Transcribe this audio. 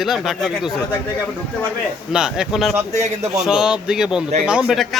দিলাম, ঢাকা দেখতেছে। দেখেন, কোনো দিক থেকে আবার ঢুকতে পারবে? না, এখন আর সব দিকে কিন্তু বন্ধ। সব দিকে বন্ধ। তো মামুন ভাই, এটা।